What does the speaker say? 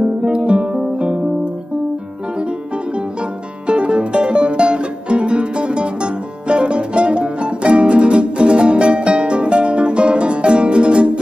(no speech)